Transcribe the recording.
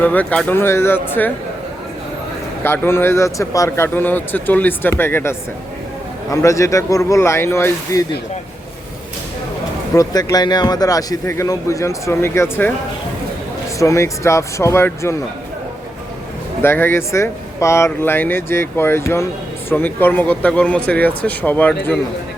এভাবে কার্টুন হয়ে যাচ্ছে, কার্টুন হয়ে যাচ্ছে। পার কার্টুনে হচ্ছে 40টা প্যাকেট আছে। আমরা যেটা করব, লাইন ওয়াইজ দিয়ে দিব। প্রত্যেক লাইনে আমাদের 80 থেকে 90 জন শ্রমিক আছে, শ্রমিক স্টাফ সবার জন্য। দেখা গেছে পার লাইনে যে কয়জন শ্রমিক কর্মকর্তা কর্মচারী আছে সবার জন্য।